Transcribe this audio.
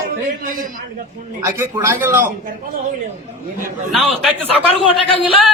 ಆಕೆ ಕೊಡಂಗಿಲ್ಲ ನಾವು. ನಾವು ಕತ್ತಿ ಸಾವುಕಾರ್ಗೂ ಓಟ್ ಹಾಕಂಗಿಲ್ಲ.